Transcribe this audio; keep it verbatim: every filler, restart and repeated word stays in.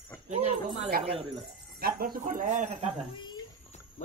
ก็ย่างเขามาแล้วก็เร็วเลย กัดเบิร์ดทุกคนแล้วกัดอ่ะ.